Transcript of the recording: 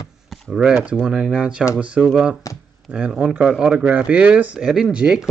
Red to 199, Thiago Silva. And on-card autograph is Edin Dzeko.